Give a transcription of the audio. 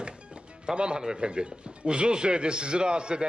Tamam hanımefendi. Uzun süredir sizi rahatsız eden